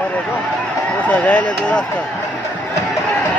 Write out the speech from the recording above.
जायला तो रस्ता.